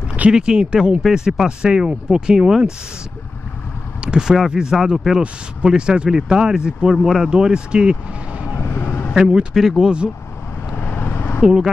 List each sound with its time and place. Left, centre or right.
0.3 s speech: centre
4.0 s speech: centre
8.5 s vehicle: left
9.1 s speech: centre
9.5 s speech: centre
9.8 s speech: centre
10.8 s vehicle: left
11.4 s speech: centre